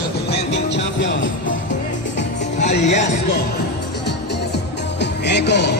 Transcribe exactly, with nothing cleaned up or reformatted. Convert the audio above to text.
Defending champion, Haliasco. Echo.